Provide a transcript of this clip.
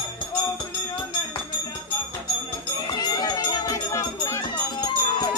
Usinione nimejaa.